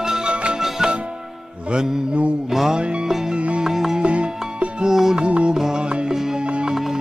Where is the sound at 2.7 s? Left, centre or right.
Right.